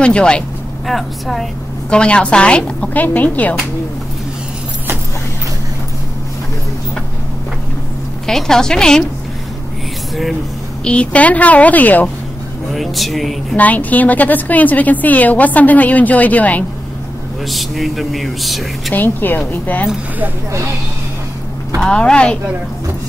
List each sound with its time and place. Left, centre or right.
0.0 s a woman's voice: centre
0.8 s speech: centre
1.9 s a woman's voice: centre
8.3 s a woman's voice: centre
10.8 s a woman's voice: centre
12.7 s speech: centre
13.6 s a woman's voice: left
17.5 s speech: centre
18.9 s a woman's voice: left
21.8 s a woman's voice: centre